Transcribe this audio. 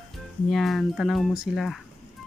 Yan, tanaw mo sila.